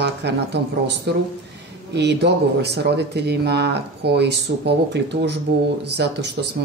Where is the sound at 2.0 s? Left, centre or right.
Right.